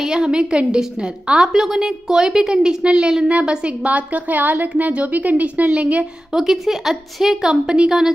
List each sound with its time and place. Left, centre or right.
0.0 s a woman's voice: centre
6.3 s a woman's voice: centre